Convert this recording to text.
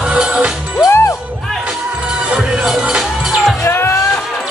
Woo!